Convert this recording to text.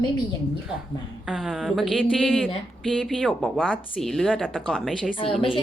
ไม่มีอย่างนี้ออกมา เมื่อกี้ที่ นะ พี่หยกบอกว่าสีเลือดอะแต่ก่อนไม่ใช่สี ไม่ใช่ นี้